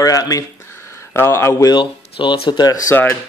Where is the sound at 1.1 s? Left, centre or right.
Left.